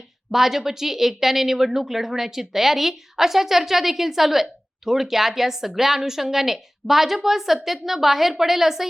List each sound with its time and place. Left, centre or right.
0.3 s a woman's voice: centre